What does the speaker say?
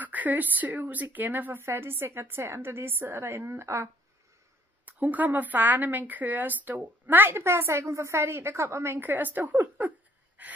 Køge sygehus igen og får fat i sekretæren, der lige sidder derinde, og hun kommer farende med en kørestol. Nej, det passer ikke. Hun får fat i en, der kommer med en kørestol.